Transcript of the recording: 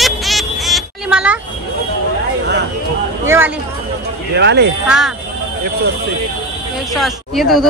वाली माला, ये वाली। ये वाले? हाँ। 180। 180। ये दो दो।